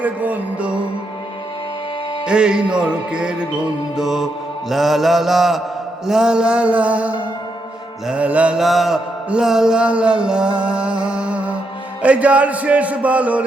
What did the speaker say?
গন্ধ, এই নরকের গন্ধ। লা লা লা লা লা লা লা লা লা লা লা লা লা। এই যার শেষ ভালো।